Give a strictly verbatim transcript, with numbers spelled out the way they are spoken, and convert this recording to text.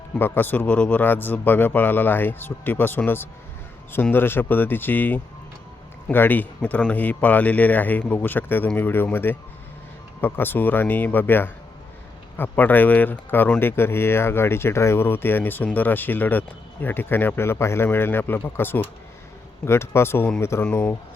बकासूरबरोबर आज बब्या पळालेला आहे. सुट्टीपासूनच सुंदर अशा पद्धतीची गाडी मित्रांनो ही पळालेली आहे. बघू शकता तुम्ही व्हिडिओमध्ये बकासूर आणि बब्या. आप्पा ड्रायव्हर कारुंडेकर हे या गाडीचे ड्रायव्हर होते आणि सुंदर अशी लढत या ठिकाणी आपल्याला पाहायला मिळाली आणि आपला बकासूर गट पास होऊन मित्रांनो.